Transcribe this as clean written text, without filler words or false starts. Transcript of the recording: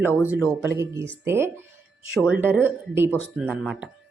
Blouse లోపలికి గీస్తే shoulder deep వస్తుందన్నమాట.